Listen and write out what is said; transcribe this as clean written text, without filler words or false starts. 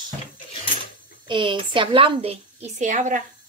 Se ablande y se abra.